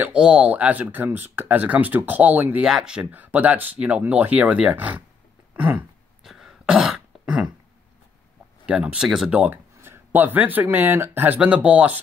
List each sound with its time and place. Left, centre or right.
0.0 s speech: centre
2.6 s speech: centre
6.2 s throat clearing: centre
8.6 s speech: centre
9.4 s speech: right